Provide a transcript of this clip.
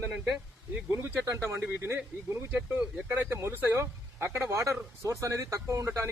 అంటే ఈ గునుగు చెట్టు అంటామండి వీటిని. ఈ గునుగు చెట్టు ఎక్కడైతే మొలుసాయో అక్కడ వాటర్ సోర్స్ అనేది తక్కువ ఉండటానికి.